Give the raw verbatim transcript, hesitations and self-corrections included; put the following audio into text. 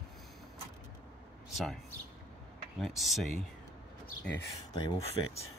So let's see if they will fit.